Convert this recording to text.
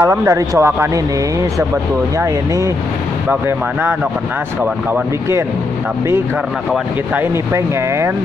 Dalam dari coakan ini sebetulnya ini bagaimana nokenas kawan-kawan bikin, tapi karena kawan kita ini pengen